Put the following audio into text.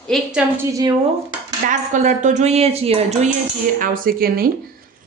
એક ચમચી જેવો ડાર્ક કલર તો જોઈએ છીએ, આવશે કે નહીં.